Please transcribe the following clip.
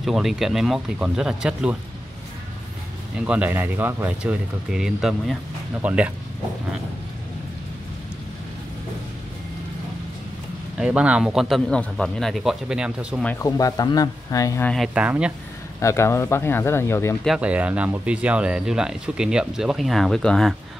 Chung là linh kiện máy móc thì còn rất là chất luôn. Những con đẩy này thì các bác về chơi thì cực kỳ yên tâm nhé, nó còn đẹp. Đấy, bác nào mà quan tâm những dòng sản phẩm như này thì gọi cho bên em theo số máy 0385 2228 nhé. Cảm ơn bác khách hàng rất là nhiều. Thì em tiếc để làm một video để lưu lại chút kỷ niệm giữa bác khách hàng với cửa hàng.